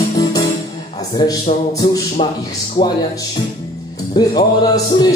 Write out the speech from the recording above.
A zresztą cóż ma ich skłaniać, by o nas myśleć?